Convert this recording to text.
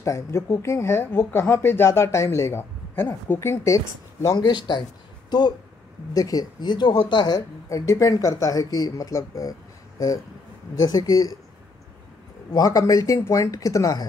Time, जो cooking है वो कहाँ पे ज़्यादा टाइम लेगा, है ना, cooking takes longest time. तो देखिए ये जो होता है डिपेंड करता है कि मतलब जैसे कि वहाँ का मेल्टिंग पॉइंट कितना है।